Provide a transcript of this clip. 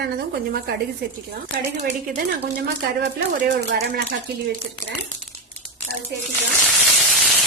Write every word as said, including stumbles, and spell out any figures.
ஆனதும் கொஞ்சமாக கடுகு சேர்த்திக்கலாம். கடுகு வெடிக்குது. நான் கொஞ்சமாக கருவேப்பிலை, ஒரே ஒரு வரமிளகாய் கிள்ளி வச்சிருக்கிறேன், அதை சேர்த்திக்கலாம்.